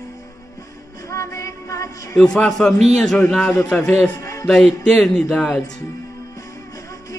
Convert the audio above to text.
Eu faço a minha jornada através da eternidade.